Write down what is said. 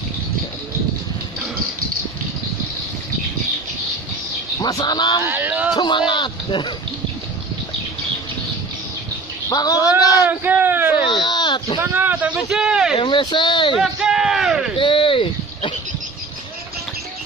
Mas Anam, semangat. Pak Komandan, Oke. Semangat. Semangat MBC. MBC. Oke. Oke.